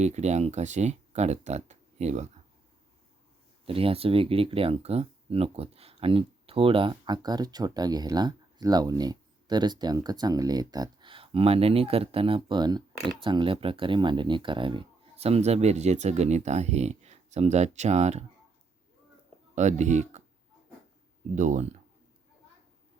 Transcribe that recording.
इकडे अंक असे काढतात. हे बघा, तर हे असं वेगळीकडे अंक नकोत आणि थोडा आकार छोटा घ्यायला लावणे, तरच ते अंक चांगले येतात. मांडणी करताना पण एक चांगल्या प्रकारे मांडणी करावी. समजा बेरजेचं गणित आहे, समजा 4 अधिक 2.